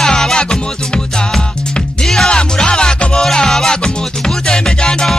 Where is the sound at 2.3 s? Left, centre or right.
Centre.